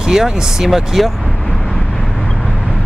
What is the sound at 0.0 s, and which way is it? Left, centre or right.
Speech, centre.